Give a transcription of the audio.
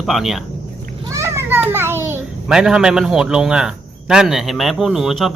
เปล่าเนี่ย ไม่มันเดินมาเอง ไม่แล้วทำไมมันโหดลงอ่ะ นั่นน่ะเห็นไหมพวกหนูชอบ